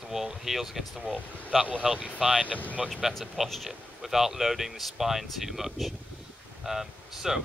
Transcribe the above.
The wall, heels against the wall. That will help you find a much better posture without loading the spine too much. So.